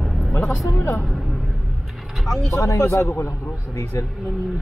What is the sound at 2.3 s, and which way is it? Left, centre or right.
Speech, centre.